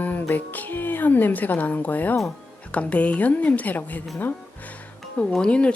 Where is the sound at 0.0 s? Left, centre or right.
Left.